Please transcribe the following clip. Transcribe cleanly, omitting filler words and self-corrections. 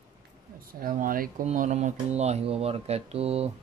Assalamualaikum warahmatullahi wabarakatuh.